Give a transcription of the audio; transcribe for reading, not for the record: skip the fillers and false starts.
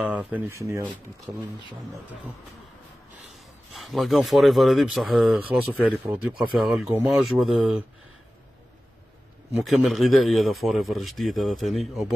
ثاني شنو يا ربي تخلينا نعطيكم la gamme Forever هذه، بصح خلاصوا فيها les produits، بقى فيها غير ال gommage، وهذا مكمل غذائي هذا Forever جديد هذا ثاني.